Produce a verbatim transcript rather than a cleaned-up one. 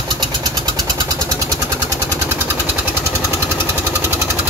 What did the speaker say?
(no speech)